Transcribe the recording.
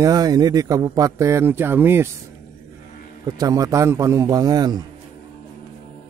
Ya, ini di Kabupaten Ciamis, Kecamatan Panumbangan.